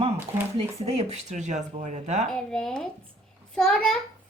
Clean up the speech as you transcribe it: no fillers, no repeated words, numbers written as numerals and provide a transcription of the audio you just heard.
Tamam mı? Cornflakes'i de yapıştıracağız bu arada. Evet. Sonra.